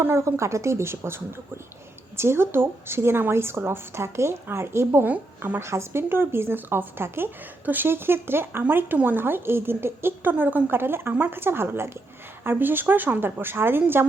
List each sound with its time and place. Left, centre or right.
0.0 s a woman's voice: right